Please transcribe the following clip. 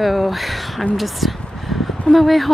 So I'm just on my way home.